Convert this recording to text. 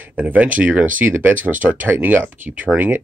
And eventually you're going to see the bed's going to start tightening up. Keep turning it.